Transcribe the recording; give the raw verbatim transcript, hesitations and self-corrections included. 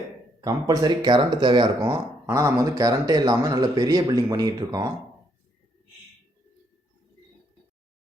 Compulsory current தேவையாக இருக்கும். ஆனால் நம்ம வந்து கரண்ட்டே இல்லாமல் நல்ல பெரிய பில்டிங் பண்ணிக்கிட்டு இருக்கோம்.